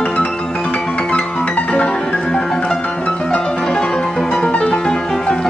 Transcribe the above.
(no speech)